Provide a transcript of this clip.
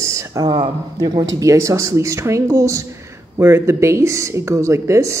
They're going to be isosceles triangles where at the base it goes like this.